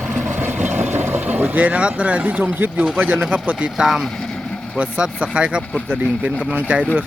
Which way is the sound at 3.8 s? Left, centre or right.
Centre.